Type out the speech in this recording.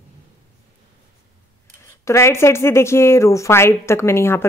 तो right side से देखिए रो 5 तक मैंने यहाँ पर